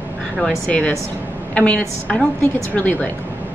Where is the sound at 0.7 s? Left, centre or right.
Centre.